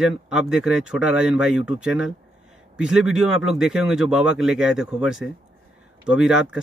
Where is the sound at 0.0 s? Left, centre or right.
Centre.